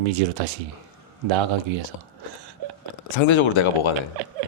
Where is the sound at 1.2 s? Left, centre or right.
Right.